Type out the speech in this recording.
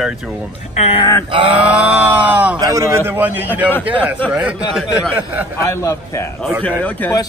Married to a woman. And that would have been the one you don't guess, right? Right. I love cats. Okay.